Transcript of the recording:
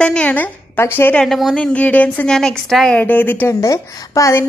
തന്നെയാണ്, പക്ഷേ 2-3 ഇൻഗ്രീഡിയൻസ് ഞാൻ എക്സ്ട്രാ ആഡ് ചെയ്തിട്ടുണ്ട്. അപ്പോൾ അതിന്റെ